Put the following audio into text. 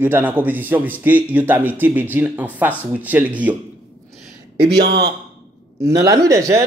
Yo ta nan konpetisyon puiske yo ta mete Bedjine anfas Rutshelle Guillaume. Ebyen, nan la nuit des jeunes.